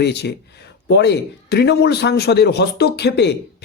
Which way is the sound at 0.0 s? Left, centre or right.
Left.